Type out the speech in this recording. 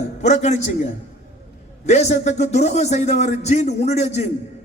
புறக்கணிச்சிங்க. தேசத்துக்கு துரோகம் செய்தவர் ஜீன் உன்னுடைய ஜீன்.